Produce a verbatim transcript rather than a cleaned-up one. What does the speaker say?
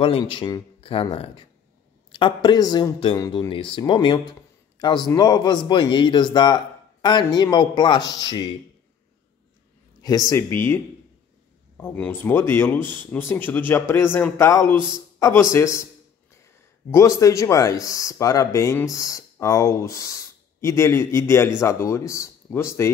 Valentim Canário. Apresentando nesse momento as novas banheiras da Animalplast. Recebi alguns modelos no sentido de apresentá-los a vocês. Gostei demais. Parabéns aos idealizadores. Gostei.